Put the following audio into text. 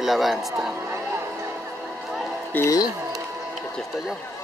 La Bandstand. Y aquí estoy yo.